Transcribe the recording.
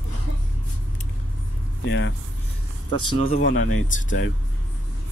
Yeah, that's another one I need to do.